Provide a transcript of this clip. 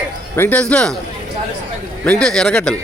వెంకటేశ్లో వెంకటేష్ ఎర్రగడ్డలు.